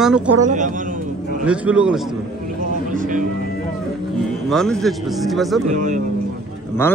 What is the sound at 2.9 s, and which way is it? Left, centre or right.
Music, right.